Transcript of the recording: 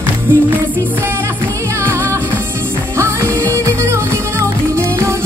Dime si serás mía. Ay, dímelo, dímelo, dímelo.